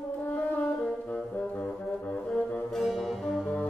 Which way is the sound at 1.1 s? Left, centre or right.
Left.